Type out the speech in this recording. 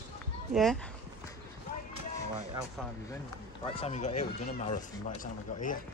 Yeah. Right, how far have you been? By the time you got here, we've done a marathon. By the time I got here.